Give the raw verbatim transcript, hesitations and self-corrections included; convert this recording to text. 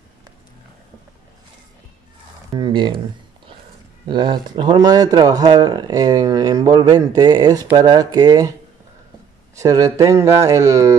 Bien, la forma de trabajar en envolvente es para que se retenga el